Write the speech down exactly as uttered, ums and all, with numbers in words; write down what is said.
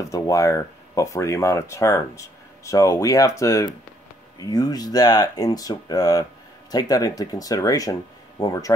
Of the wire, but for the amount of turns. So we have to use that into, uh, take that into consideration when we're trying.